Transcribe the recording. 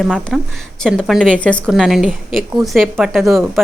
మాత్రం చింతపండు వేసేసుకున్నానండి. ఎక్కువసేపు పట్టదు.